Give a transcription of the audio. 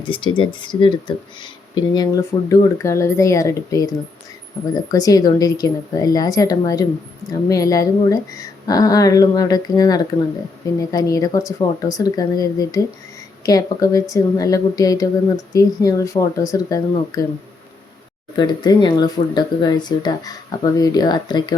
Adjust ചെയ്ത് adjust ചെയ്തെടുത്തു. പിന്നെ ഞങ്ങൾ ഫുഡ് കൊടുക്കാനുള്ളൊരു തയ്യാറെടുപ്പായിരുന്നു. അപ്പോൾ ഇതൊക്കെ ചെയ്തുകൊണ്ടിരിക്കുകയാണ്. അപ്പോൾ എല്ലാ ചേട്ടന്മാരും അമ്മയും എല്ലാവരും കൂടെ ആ ആളിലും അവിടെയൊക്കെ ഇങ്ങനെ നടക്കുന്നുണ്ട്. പിന്നെ കനിയുടെ കുറച്ച് ഫോട്ടോസ് എടുക്കാമെന്ന് കരുതിയിട്ട് ക്യാപ്പൊക്കെ വെച്ച് നല്ല കുട്ടിയായിട്ടൊക്കെ നിർത്തി ഞങ്ങൾ ഫോട്ടോസ് എടുക്കാമെന്ന് നോക്കുകയാണ്. എടുത്ത് ഞങ്ങൾ ഫുഡൊക്കെ കഴിച്ചു കേട്ടോ. അപ്പോൾ വീഡിയോ അത്രയ്ക്ക്.